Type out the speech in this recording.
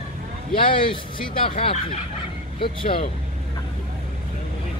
Juist, zie, daar gaat hij. Goed zo.